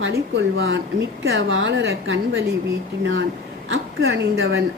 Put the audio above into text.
பழி கொள்வான் மிக்க வாளர கண்வழி வீட்டினான். அக்கு அணிந்தவன்.